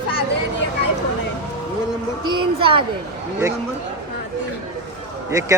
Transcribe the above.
साधे आणि एक आयफोन आहे. तीन साधे. एक. एक.